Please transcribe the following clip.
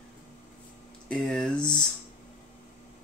Is.